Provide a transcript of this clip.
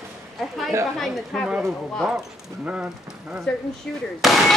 I hide behind the tablet a Come out of a lot. box, but not. Certain shooters.